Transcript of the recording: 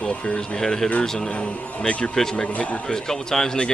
Up here is be ahead of hitters and make your pitch and make them hit your pitch. A couple times in the game.